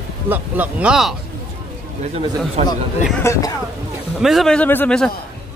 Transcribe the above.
冷冷啊！没事没事，你穿你的。没事没事没事没事。